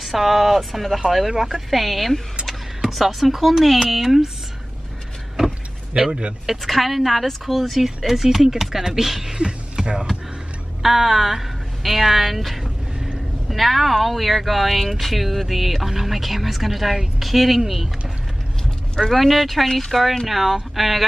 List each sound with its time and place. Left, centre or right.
0.0 s speech: centre
5.9 s a man's voice: right
6.4 s speech: centre
9.4 s a sound: centre
10.8 s speech: centre
18.9 s speech: centre